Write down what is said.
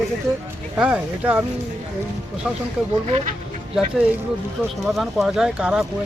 রেখেছে। হ্যাঁ, এটা আমি এই প্রশাসনকে বলবো যাতে এইগুলো দ্রুত সমাধান করা যায়। কারা করে।